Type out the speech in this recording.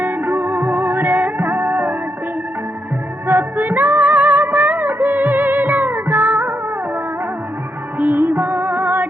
दूर जाते, स्वप्नामधील गावा ही वाट.